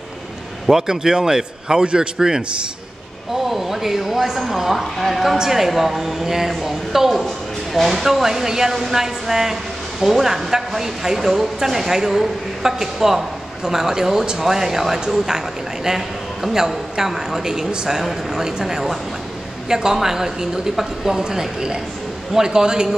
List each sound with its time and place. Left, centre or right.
0.7 s speech: centre
4.9 s speech: centre
5.4 s speech: centre
7.2 s a sound: centre
8.0 s speech: centre